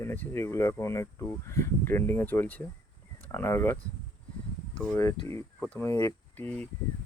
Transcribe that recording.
এনেছি যেগুলো এখন একটু ট্রেন্ডিংয়ে চলছে, আনার গাছ। তো এটি প্রথমে একটি।